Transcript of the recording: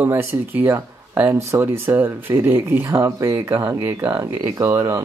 Message किया, I am sorry sir. फिर एक यहाँ पे कहाँ गए, एक और।